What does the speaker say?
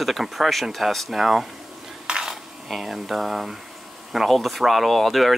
To the compression test now, and I'm gonna hold the throttle. I'll do everything.